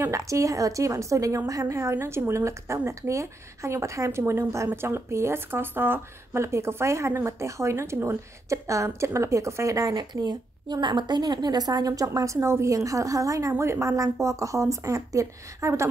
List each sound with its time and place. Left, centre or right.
0.0 s speech: right
10.2 s a woman's voice: right